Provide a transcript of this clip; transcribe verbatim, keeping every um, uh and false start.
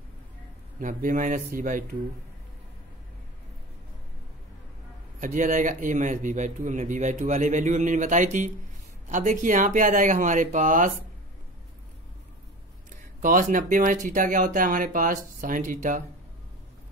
नब्बे minus C by two. अब ये आ जाएगा A minus B by two, हमने B by two वाली वैल्यू हमने बताई थी। अब देखिए यहाँ पे आ जाएगा हमारे पास कॉस नब्बे माइनस थीटा क्या होता है हमारे पास साइन थीटा।